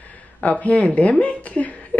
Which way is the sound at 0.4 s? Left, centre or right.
Left.